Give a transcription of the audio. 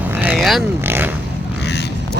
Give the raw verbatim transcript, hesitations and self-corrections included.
Ayan.